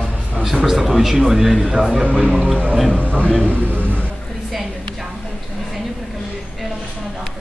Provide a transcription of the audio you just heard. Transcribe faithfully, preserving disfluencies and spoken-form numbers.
È sempre stato vicino a venire in Italia, poi non... Per il segno, diciamo, per il segno, perché lui è la persona adatta.